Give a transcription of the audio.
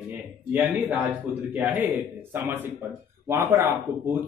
यानी राजपुत्र क्या है, एक सामासिक पद। वहां पर आपको पूछ।